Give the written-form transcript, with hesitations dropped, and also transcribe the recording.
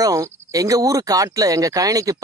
எங்க ஊரு காட்டுல எங்க கழனிக்கு.